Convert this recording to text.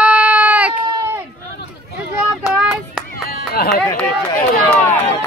Good job, guys. Good job.